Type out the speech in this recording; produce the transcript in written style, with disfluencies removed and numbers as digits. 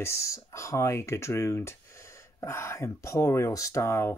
This high gadrooned imperial style.